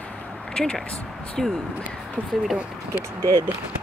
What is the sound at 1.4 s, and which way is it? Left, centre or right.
Speech, centre.